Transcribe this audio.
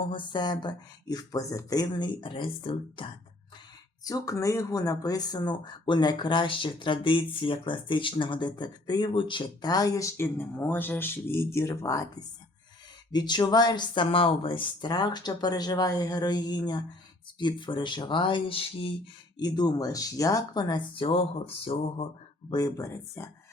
Себе і в позитивний результат. Цю книгу написано у найкращих традиціях класичного детективу, читаєш і не можеш відірватися. Відчуваєш сама увесь страх, що переживає героїня, співпереживаєш їй і думаєш, як вона з цього всього вибереться.